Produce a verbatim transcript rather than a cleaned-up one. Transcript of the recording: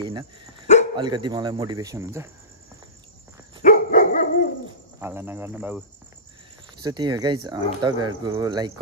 होइन, अलिकति मलाई मोटिभेसन हुन्छ। हल्ला नगर्नु बाबु। सो त्यही हो गाइज, तपाईँहरूको लाइक।